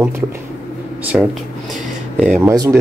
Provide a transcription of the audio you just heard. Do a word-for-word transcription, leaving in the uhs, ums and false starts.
Controle, certo? É, mais um